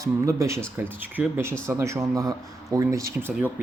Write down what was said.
Maksimumda 5S kalite çıkıyor. 5S zaten şu an daha oyunda hiç kimse de yok.